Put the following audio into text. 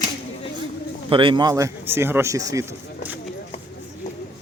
Приймали всі гроші світу.